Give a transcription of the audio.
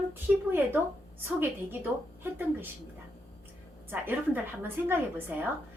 TV에도 소개되기도 했던 것입니다. 자, 여러분들 한번 생각해 보세요.